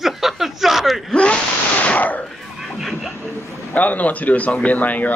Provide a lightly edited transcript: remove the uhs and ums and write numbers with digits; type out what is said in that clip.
I'm sorry. I don't know what to do, so I'm getting my anger.